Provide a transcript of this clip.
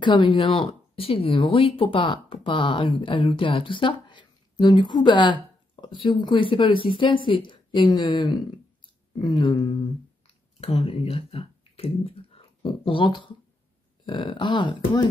Comme évidemment, j'ai des hémorroïdes pour pas ajouter à tout ça. Donc du coup, bah, si vous ne connaissez pas le système, c'est il y a une comment je vais dire ça? On rentre, ah, comment